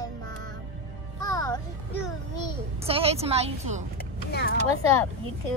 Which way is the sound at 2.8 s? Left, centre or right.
Centre.